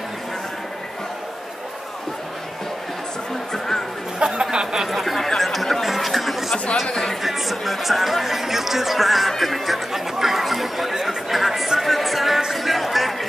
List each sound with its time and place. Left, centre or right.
3.5 s music: centre
4.2 s a sound: centre
4.7 s chatter: centre
6.5 s chatter: left
6.9 s speech: centre
11.0 s a sound: centre
11.8 s music: centre